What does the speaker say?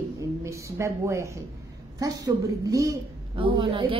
مش باب واحد، فشه برجليه. هو أنا.